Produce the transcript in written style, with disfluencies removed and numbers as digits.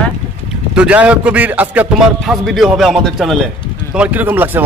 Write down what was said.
তো যাই হোক কবির, আজকে তোমার ফার্স্ট ভিডিও হবে আমাদের চ্যানেলে, তোমার কিরকম লাগছে?